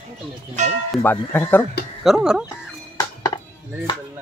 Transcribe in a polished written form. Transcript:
बाद में। अच्छा, करो करो करो।